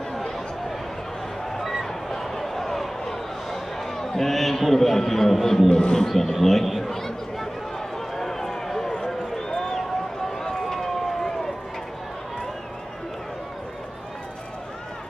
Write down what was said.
And quarterback P.R. Holbrook keeps on the play.